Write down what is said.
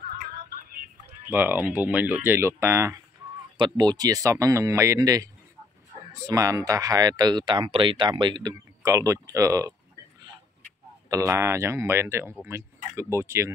បាទអំពូមិញលោកយាយលោកតាគាត់បូជាសពហ្នឹងនឹងមែនទេស្មានតាហែទៅតាមព្រៃតាមអីកលដូចអឺតឡាអញ្ចឹងមិនមែនទេអង្គពូមិញគឺបូជា។